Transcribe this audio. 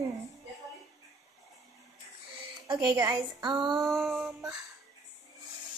Okay, guys.